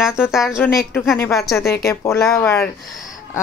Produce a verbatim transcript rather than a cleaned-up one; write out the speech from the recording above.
তো তার জন্য একটুখানি বাচ্চাদেরকে পোলাও আর।